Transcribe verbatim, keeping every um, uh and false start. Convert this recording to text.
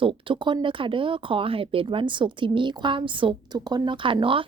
ศุกร์ทุกคนเด้อค่ะเด้อขอให้เป็นวันศุกร์ที่มีความสุขทุกคนเนาะค่ะเนาะ